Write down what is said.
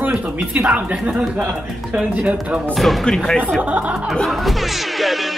い人見つけたみたいななんか感じやったもん。そっくり返すよ。